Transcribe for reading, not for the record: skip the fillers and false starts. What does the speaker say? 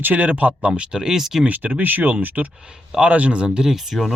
İlçeleri patlamıştır, eskimiştir, bir şey olmuştur. Aracınızın direksiyonu.